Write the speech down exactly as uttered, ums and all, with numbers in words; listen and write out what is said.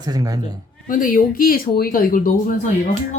세진가 했네. 근데 여기에 저희가 이걸 넣으면서 얘가 흘러.